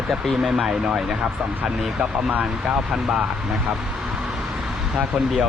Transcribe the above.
จะปีใหม่ๆหน่อยนะครับสองคันนี้ก็ประมาณ 9,000 บาทนะครับ ถ้าคนเดียว